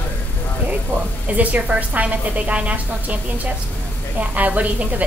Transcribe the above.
Very cool. Is this your first time at the Big I National Championships? Yeah. What do you think of it?